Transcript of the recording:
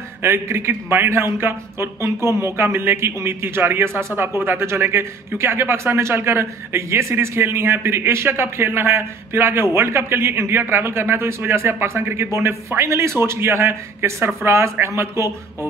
Cricket mind है उनका और उनको मौका मिलने की उम्मीद की जा रही है। साथ साथ आपको बताते चलें कि क्योंकि आगे पाकिस्तान ने चलकर ये सीरीज खेलनी है, फिर एशिया कप खेलना है, फिर आगे वर्ल्ड कप के लिए इंडिया ट्रैवल करना है, तो इस वजह से अब पाकिस्तान क्रिकेट बोर्ड ने फाइनली सोच लिया है कि सरफराज अहमद को।